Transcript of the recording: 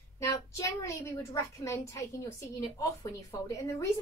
Now, generally we would recommend taking your seat unit off when you fold it, and the reason